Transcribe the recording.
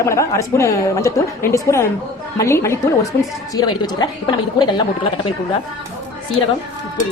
மிளகா, அரை ஸ்பூன் மஞ்சத்தூள், 2 ஸ்பூன் மல்லித்தூள், 1 ஸ்பூன் சீரகம் எடுத்து வச்சிருக்கேன். இப்போ நம்ம இது கூட இதெல்லாம் போட்டுக்கலாம். தட்டைப்பயிறு கூட சீரகம், உப்பு.